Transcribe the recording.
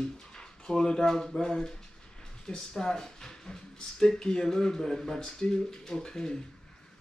Pull it out back. It start sticky a little bit, but still okay.